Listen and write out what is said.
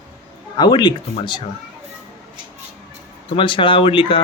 आवडली का तुम्हाला शाळा? तुम्हाला शाळा आवडली का?